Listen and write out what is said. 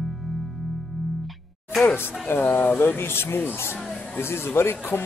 First will be smooth. This is very common.